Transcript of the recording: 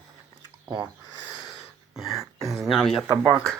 О, зняв я табак.